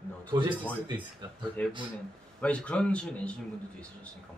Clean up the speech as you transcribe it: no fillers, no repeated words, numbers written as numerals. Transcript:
보셨을 수도 있을 것 같아. 거의 대부분은 막 이제 그런 식으로 내시는 분들도 있으셨으니까.